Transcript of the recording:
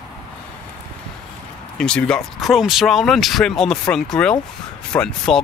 You can see we've got chrome surround and trim on the front grille, front fog